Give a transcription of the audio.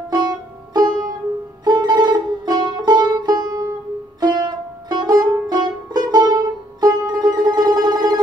(no speech)